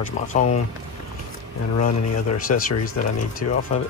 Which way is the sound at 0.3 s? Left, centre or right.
Left.